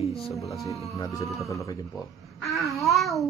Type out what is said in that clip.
Sebelah sini nggak bisa ditekan pakai jempol.